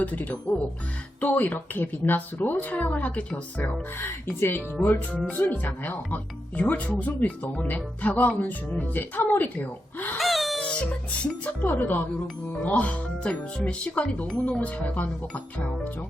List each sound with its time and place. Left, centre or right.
0.0 s speech: centre
4.0 s speech: left
10.2 s music: centre
11.2 s speech: left